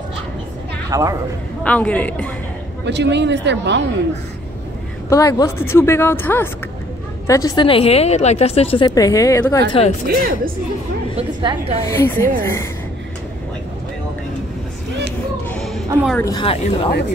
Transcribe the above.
Hello. I don't get it. What you mean is their bones? But like, what's the two big old tusk? Is that just in their head? Like, that's just the shape of their head? It look like tusks. Yeah, this is the front. Look at that guy up there. I'm already hot in the.